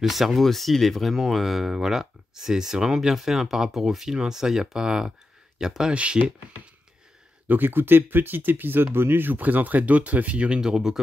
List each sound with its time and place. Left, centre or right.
0.0 s speech: centre
7.4 s speech: right
10.6 s speech: centre